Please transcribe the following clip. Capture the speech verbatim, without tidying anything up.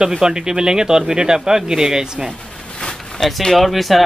कभी क्वांटिटी में लेंगे तो और भी रेट आपका गिरेगा इसमें। ऐसे ही और भी सारा।